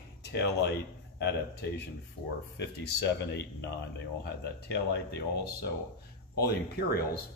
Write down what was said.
Taillight adaptation for 57, 8, and 9. They all had that taillight. They also, all the Imperials.